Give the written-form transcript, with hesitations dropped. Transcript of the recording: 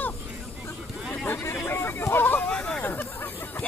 What are you doing in the corner?